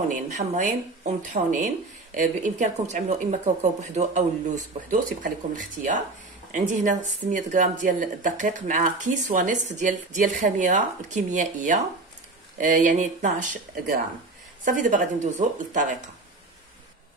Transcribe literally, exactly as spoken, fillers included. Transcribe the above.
محمرين ومطحونين. بامكانكم تعملوا اما كاوكاو بوحدو أو اللوز بوحدو، تيبقى لكم الاختيار. عندي هنا ستمية غرام ديال الدقيق مع كيس ونصف ديال ديال الخميره الكيميائية، يعني اثناعش غرام. صافي دابا غادي ندوزو للطريقة.